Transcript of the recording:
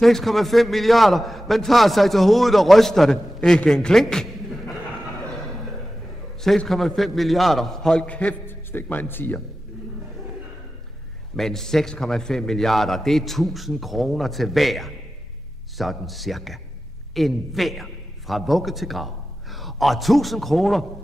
6,5 milliarder. Man tager sig til hovedet og ryster det. Ikke en klink. 6,5 milliarder. Hold kæft, stik mig en tier. Men 6,5 milliarder, det er 1000 kroner til hver. Sådan cirka. En hver fra vugge til grav. Og 1000 kroner,